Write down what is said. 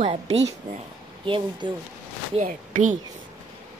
Have beef now. Yeah, we do. We have beef.